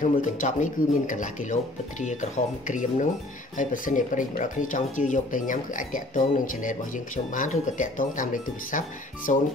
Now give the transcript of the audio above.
ក្នុងមួយកញ្ចប់នេះគឺមានកន្លះគីឡូពុទ្រាក្រហមក្រៀមហ្នឹងហើយបើសិនជាប្រិយមិត្តគ្នាចង់ជឿយកទៅញ៉ាំគឺអាចតាក់ទងនឹង Channel របស់យើងខ្ញុំបានឬក៏តាក់ទងតាមលេខទូរស័ព្ទ។